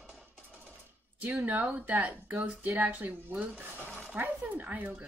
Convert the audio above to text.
Do know that Ghost did actually work. Why is it an Ioga?